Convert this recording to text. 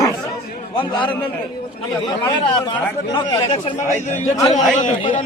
ಒಂದ್ ವಾರದ ಮೇಲೆ.